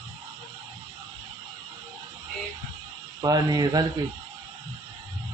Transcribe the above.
पाणी घाल की.